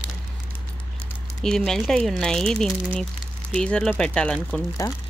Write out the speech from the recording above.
ఇది మెల్ట్ అయి ఉన్నాయి, దీన్ని ఫ్రీజర్లో పెట్టాలనుకుంటా.